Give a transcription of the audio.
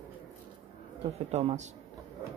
Το φυτό μας.